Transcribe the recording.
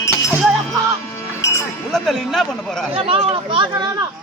ஐயோ, அப்பா. உள்ளத்துல என்ன பண்ண போற? ஐயா, நான் உன்னை பார்க்க வேணாம்.